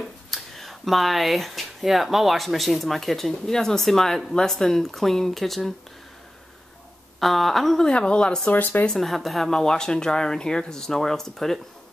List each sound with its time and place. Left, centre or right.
0.0 s speech: centre
7.2 s speech: centre
7.9 s speech: left
8.5 s speech: left
8.8 s speech: centre
9.5 s speech: centre